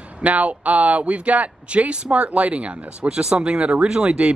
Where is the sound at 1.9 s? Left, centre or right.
Right.